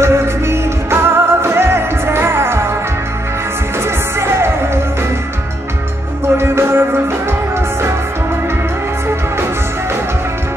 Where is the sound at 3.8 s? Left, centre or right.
Right.